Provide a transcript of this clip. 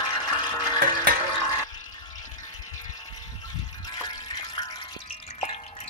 (no speech)